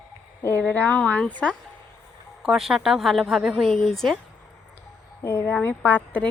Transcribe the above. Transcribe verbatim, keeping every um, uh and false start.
এবারে আমার মাংস কষাটা ভালোভাবে হয়ে গিয়েছে। এবারে আমি পাত্রে।